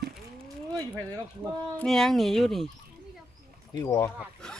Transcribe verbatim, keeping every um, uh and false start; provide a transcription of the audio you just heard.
เอ้ยไปเลยครับกู นี่ยังหนีอยู่นี่ พี่วอครับ